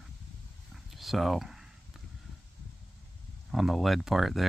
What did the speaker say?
So on the lead part there.